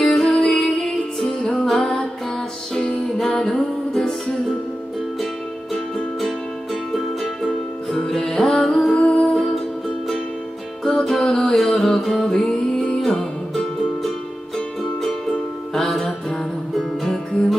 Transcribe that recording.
唯一の証なのです。触れ合うことの喜びを、あなたのぬくも。